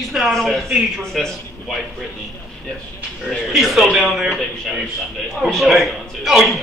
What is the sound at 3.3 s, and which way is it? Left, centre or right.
Speech, centre.